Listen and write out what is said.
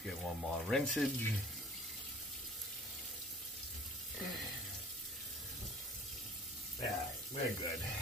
Get one more rinsage. Yeah, we're good.